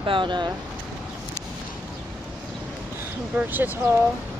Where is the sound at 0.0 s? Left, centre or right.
Right.